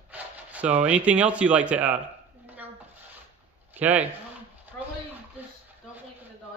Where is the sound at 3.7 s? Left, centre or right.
Centre.